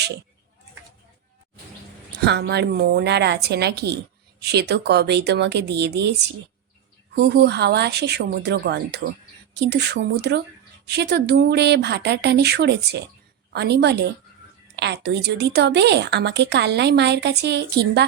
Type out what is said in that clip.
আমার মন আর আছে নাকি? সে তো কবেই তোমাকে দিয়ে দিয়েছি। হু হু হাওয়া আসে, সমুদ্র গন্ধ, কিন্তু সমুদ্র সে তো দূরে ভাটার টানে সরেছে। অনি বলে, এতই যদি তবে আমাকে কালনায় মায়ের কাছে কিংবা।